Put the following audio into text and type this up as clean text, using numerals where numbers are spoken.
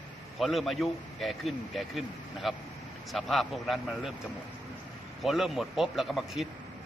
พอเริ่มอายุแก่ขึ้นแก่ขึ้นนะครับ สภาพพวกนั้นมันเริ่มจะหมด พอเริ่มหมดปุ๊บเราก็มาคิด